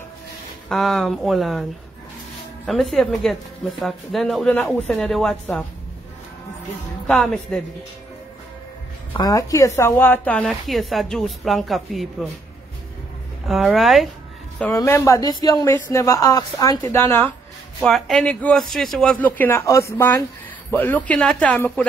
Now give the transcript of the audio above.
Hold on. Let me see if me get Miss. Then who send you the WhatsApp? Call Miss Debbie. And a case of water and a case of juice, Planka people. Alright? So remember, this young miss never asked Auntie Donna for any grocery. She was looking at husband. But looking at her, I could